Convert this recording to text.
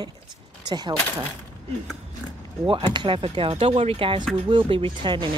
To help her. What a clever girl. Don't worry guys, we will be returning.